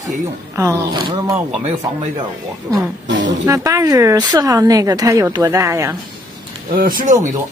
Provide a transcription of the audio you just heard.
借用。哦。怎么他妈我没房没地儿我是吧？嗯。那84号那个它有多大呀？ 16米多。